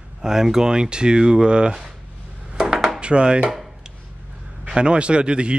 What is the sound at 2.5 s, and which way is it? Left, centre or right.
Dishes, centre.